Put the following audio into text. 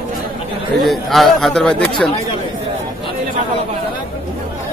এই যে হায়দার ভাই দেখছেন।